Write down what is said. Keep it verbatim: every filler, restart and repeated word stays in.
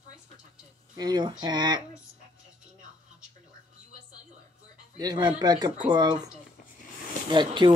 And your hat. This is my backup clothes. Got two.